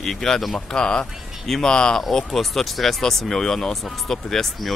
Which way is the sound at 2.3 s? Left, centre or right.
Centre.